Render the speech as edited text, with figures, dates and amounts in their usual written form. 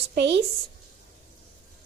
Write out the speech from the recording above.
Space.